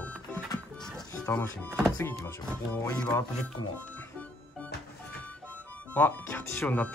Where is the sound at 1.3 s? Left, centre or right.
Left.